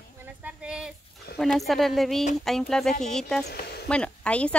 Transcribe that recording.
Buenas tardes. Buenas tardes, Levi. A inflar vejiguitas. Bueno, ahí está.